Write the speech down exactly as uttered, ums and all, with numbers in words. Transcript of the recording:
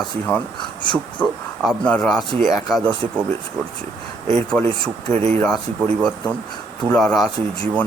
রাশি হন, শুক্র আপনার রাশির একাদশে প্রবেশ করছে। এর ফলে শুক্রের এই রাশি পরিবর্তন তুলা রাশির জীবন।